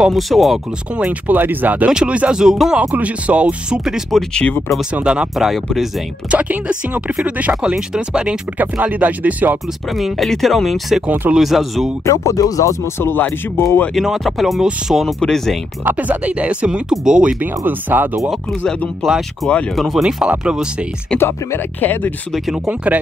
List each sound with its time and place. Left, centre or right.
0.0 s speech: centre
0.9 s speech: centre
1.9 s speech: centre
3.8 s speech: centre
4.3 s speech: centre
4.9 s speech: centre
6.3 s speech: centre
9.8 s speech: centre
12.0 s speech: left
13.9 s speech: centre
15.8 s speech: right
19.0 s speech: centre
21.2 s speech: left